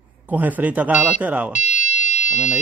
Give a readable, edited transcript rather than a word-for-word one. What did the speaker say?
Com referente à garra lateral, ó. Tá vendo aí?